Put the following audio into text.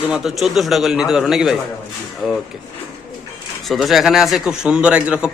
শুধুমাত্র 1400 টাকা করে নিতে পারবো নাকি ভাই? ওকে। সো দর্শক, এখানে আছে খুব সুন্দর এক জোড়া খুব।